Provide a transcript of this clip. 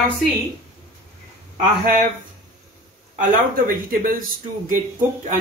Now see, I have allowed the vegetables to get cooked.